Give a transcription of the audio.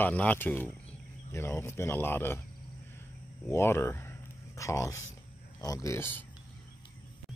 Try not to, you know, spend a lot of water cost on this.